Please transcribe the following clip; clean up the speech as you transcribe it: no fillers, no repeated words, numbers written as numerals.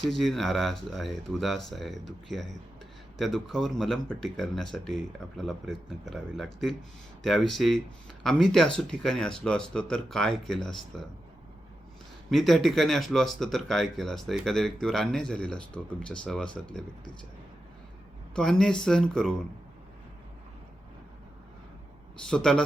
जे नाराज आहेत, उदास आहेत, दुःखी आहेत, त्या दुःखावर मलमपट्टी करण्यासाठी आपल्याला प्रयत्न करावे लागतील. त्याविषयी आम्ही त्या असं ठिकाणी असलो असतो तर काय केलं असतं, मी त्या ठिकाणी असलो असतो तर काय केलं असतं. एखाद्या व्यक्तीवर अन्याय झालेला असतो तुमच्या सहवासातल्या व्यक्तीच्या, तो अन्याय सहन करून स्वतःला.